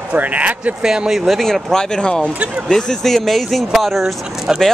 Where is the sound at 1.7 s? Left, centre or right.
Centre.